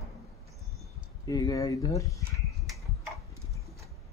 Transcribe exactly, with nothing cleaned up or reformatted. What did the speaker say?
ये गया इधर।